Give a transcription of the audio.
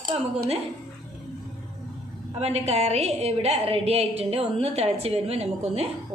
അപ്പോൾ എന്റെ കറി ഇവിടെ റെഡി ആയിട്ടുണ്ട്. ഒന്ന് തിളച്ച് വരുമ്പോൾ നമുക്കൊന്ന്